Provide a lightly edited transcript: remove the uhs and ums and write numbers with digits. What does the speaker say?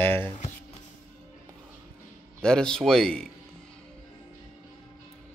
That is suede.